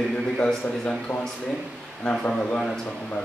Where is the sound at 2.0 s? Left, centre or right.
Centre.